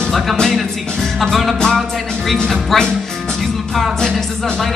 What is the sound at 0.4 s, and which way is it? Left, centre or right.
Music, centre.